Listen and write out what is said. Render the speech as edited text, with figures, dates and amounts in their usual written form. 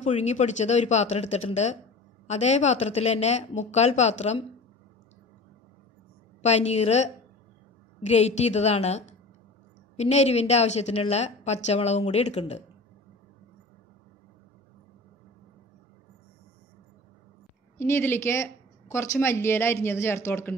പുഴുങ്ങി പൊടിച്ചത് ഒരു പാത്രം എടുത്തിട്ടുണ്ട്. അതേ പാത്രത്തിൽ തന്നെ മുക്കാൽ പാത്രം പനീർ ഗ്രേറ്റ് ചെയ്തതാണ്. പിന്നെ എരിവിന്റെ ആവശ്യത്തിനുള്ള പച്ചമുളകും കൂടി എടുക്കുന്നുണ്ട്. ഇനി ഇതിലേക്ക് കുറച്ച് മല്ലിയില അരിഞ്ഞത് ചേർത്ത് കൊടുക്കുന്നുണ്ട്.